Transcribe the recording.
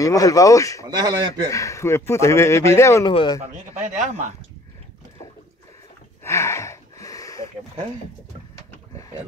Animal, vamos. Déjala ya, Pierre. Puta, el video no jodas. Para los niños que pasen de asma.